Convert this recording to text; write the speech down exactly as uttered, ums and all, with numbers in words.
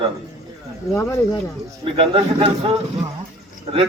మీకు అందరికీ తెలుసు.